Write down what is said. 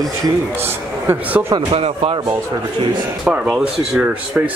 Cheese. I'm still trying to find out Fireball's favorite cheese. Fireball, this is your space